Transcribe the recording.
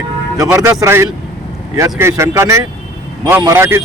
जबरदस्त राहील, यात काही शंका नाही. मग मराठी.